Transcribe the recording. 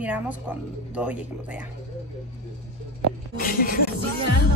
Miramos cuando lleguemos allá.